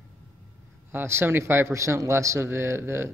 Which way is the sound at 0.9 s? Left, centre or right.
Right.